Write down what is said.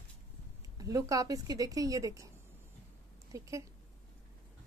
Look आप इसकी देखें, ये देखें, ठीक है।